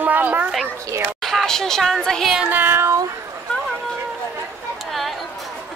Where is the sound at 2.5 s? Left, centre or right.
Right.